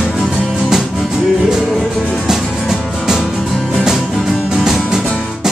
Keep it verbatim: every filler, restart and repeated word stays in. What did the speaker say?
Yeah.